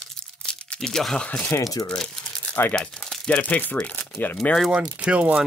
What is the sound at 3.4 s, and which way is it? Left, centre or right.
Speech, left.